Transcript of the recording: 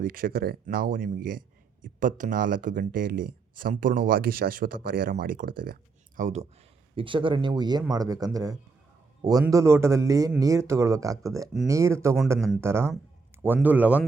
ವೀಕ್ಷಕರೇ, ನಾವು ನಿಮಗೆ 24 ಗಂಟೆಯಲ್ಲಿ ಸಂಪೂರ್ಣವಾಗಿ ಶಾಶ್ವತ ಪರಿಹಾರ ಮಾಡಿಕೊಡ್ತೇವೆ. ಹೌದು ವೀಕ್ಷಕರೇ, ನೀವು ಏನು ಮಾಡಬೇಕಂದ್ರೆ ಒಂದು ಲೋಟದಲ್ಲಿ ನೀರು ತಗೊಳ್ಬೇಕಾಗ್ತದೆ. ನೀರು ತಗೊಂಡ ನಂತರ ಒಂದು ಲವಂಗ.